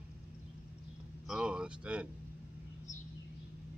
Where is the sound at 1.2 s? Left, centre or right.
Centre.